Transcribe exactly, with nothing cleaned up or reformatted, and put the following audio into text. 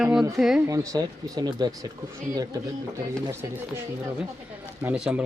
মধ্যে। Front side, পিছনে back side, খুব সুন্দর একটা ব্যাগ। ভিতরে inner side space সুন্দর হবে, মানি চেম্বার।